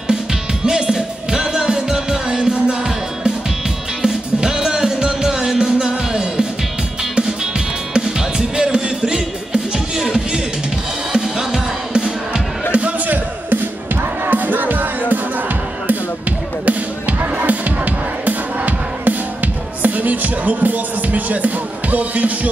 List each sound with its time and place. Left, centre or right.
0.1 s music: right
13.0 s music: right